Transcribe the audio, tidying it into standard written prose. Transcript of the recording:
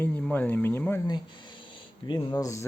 Мінімальний, мінімальний. Він у нас.